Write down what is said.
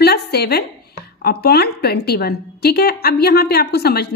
+ 7 upon 21, ठीक है। अब यहाँ पे आपको समझना।